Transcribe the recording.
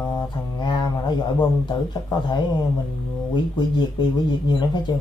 Thằng Nga mà nó giỏi bom nguyên tử chắc có thể mình hủy diệt, bị hủy diệt nhiều lắm phải chưa?